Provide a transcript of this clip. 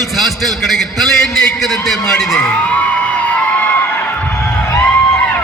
Hostel ಕಡೆಗೆ ತಲೆಯನ್ನೇ ಇಕ್ಕದಂತೆ ಮಾಡಿದೆ.